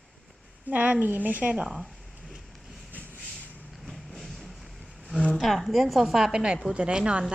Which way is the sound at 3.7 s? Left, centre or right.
Centre.